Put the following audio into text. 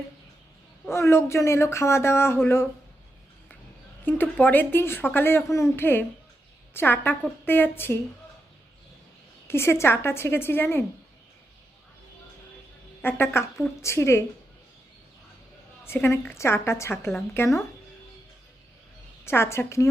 লোকজন এলো, খাওয়া দাওয়া হলো। কিন্তু পরের দিন সকালে যখন উঠে চাটা করতে যাচ্ছি, কিসে চাটা ছেঁকেছি জানেন? একটা কাপড় ছিঁড়ে সেখানে চাটা ছাকলাম। কেন? চা ছাঁকনি।